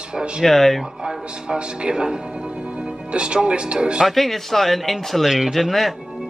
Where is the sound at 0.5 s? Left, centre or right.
Centre.